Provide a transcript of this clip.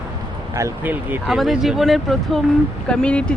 আলখেল গেটে। আমাদের জীবনের প্রথম কমিউনিটি।